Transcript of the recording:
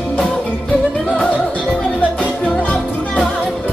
Give your love tonight.